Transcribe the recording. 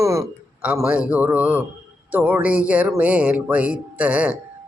அமையுரு தோழியர் மேல் வைத்த.